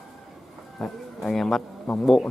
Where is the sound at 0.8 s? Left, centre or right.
Centre.